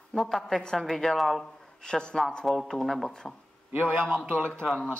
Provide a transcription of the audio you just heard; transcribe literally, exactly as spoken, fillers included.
No tak teď jsem vydělal šestnáct voltů nebo co. Jo, já mám tu elektrárnu na